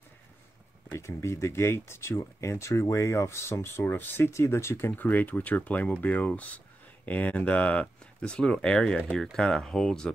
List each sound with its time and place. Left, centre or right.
0.9 s speech: left
4.9 s speech: left